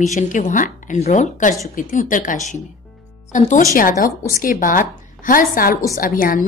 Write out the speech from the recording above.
Mission के वहाँ enrol कर चुकी थी उत्तरकाशी में। संतोष यादव उसके बाद हर साल उस अभियान में।